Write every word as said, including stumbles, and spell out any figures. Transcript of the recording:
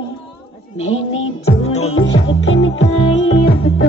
मैंने चूड़ी है खनकाई अब तो।